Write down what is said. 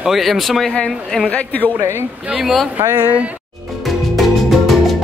Okay, jamen så må I have en rigtig god dag, ikke? I lige måde. Hej.